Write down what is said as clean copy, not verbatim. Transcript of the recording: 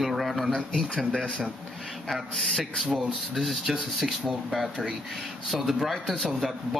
Run on an incandescent at 6 volts. This is just a 6-volt battery. So the brightness of that